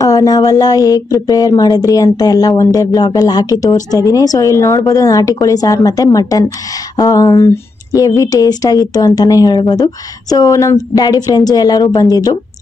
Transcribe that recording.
ನಾವೆಲ್ಲ ಹೇಗೆ ಪ್ರಿಪೇರ್ ಮಾಡಿದ್ರಿ ಅಂತ ಎಲ್ಲ ಒಂದೇ ವ್ಲಾಗಲ್ಲಿ ಹಾಕಿ ತೋರಿಸ್ತಾ ಇದ್ದೀನಿ. ಸೊ ಇಲ್ಲಿ ನೋಡ್ಬೋದು, ನಾಟಿ ಕೋಳಿ ಸಾರು ಮತ್ತು ಮಟನ್ ಹೆವಿ ಟೇಸ್ಟಾಗಿತ್ತು ಅಂತಲೇ ಹೇಳ್ಬೋದು. ಸೊ ನಮ್ಮ ಡ್ಯಾಡಿ ಫ್ರೆಂಡ್ಸು ಎಲ್ಲರೂ ಬಂದಿದ್ದರು.